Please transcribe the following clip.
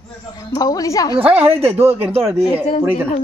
ꯕꯥꯍꯨꯕꯂꯤ ꯁꯥ꯫ ꯉꯁꯥꯏ ꯍꯥꯏꯔꯛꯇꯦ, ꯑꯗꯣ ꯀꯩꯅꯣ ꯇꯧꯔꯗꯤ ꯄꯨꯔꯛꯏꯗꯅ꯫